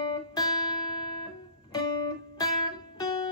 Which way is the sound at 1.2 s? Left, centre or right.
Centre.